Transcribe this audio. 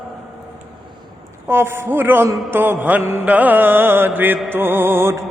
অফুরন্ত ভাণ্ডারে তোর।